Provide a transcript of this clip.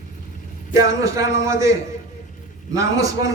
त्या अनुष्ठानामध्ये नामस्मरण.